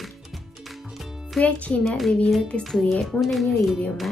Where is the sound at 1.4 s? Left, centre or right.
Left.